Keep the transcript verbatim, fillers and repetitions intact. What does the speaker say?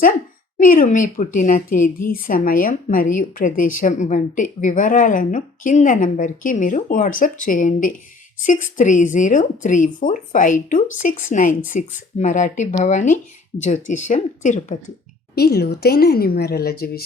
మీరు మీ పుట్టిన తేదీ, సమయం మరియు ప్రదేశం వంటి వివరాలను కింద నంబర్కి మీరు వాట్సాప్ చేయండి. Six three zero three four five two six nine six. Marathi Bhavani జ్యోతిష్యం, తిరుపతి. ఈ లోతైన న్యూమరాలజీ.